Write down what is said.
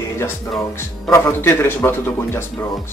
Just Bronx. Però fra tutti e tre soprattutto con Just Bronx.